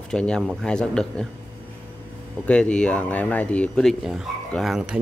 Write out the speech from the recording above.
Cho anh em bằng hai jack đực nhé. Ok, thì ngày hôm nay thì quyết định cửa hàng Thanh.